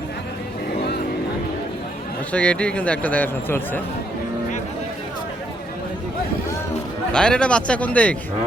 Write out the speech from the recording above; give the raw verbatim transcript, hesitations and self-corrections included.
দর্শক, এটি কিন্তু একটা দেখাশোনা চলছে। ভাইয়ের এটা বাচ্চা কোন দিক?